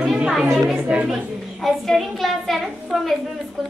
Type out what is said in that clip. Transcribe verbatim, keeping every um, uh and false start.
My name is Murmi. I study in class seven from S B M School.